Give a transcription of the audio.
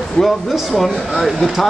Well, this one, the